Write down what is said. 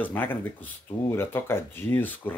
Máquina de costura, toca-disco,